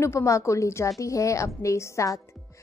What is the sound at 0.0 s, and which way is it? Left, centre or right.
Speech, left.